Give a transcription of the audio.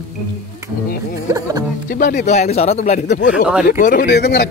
Coba di itu yang disorot belah itu buru. Buru di itu ngerek.